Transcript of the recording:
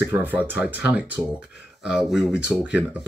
Stick around for our Titanic talk. We will be talking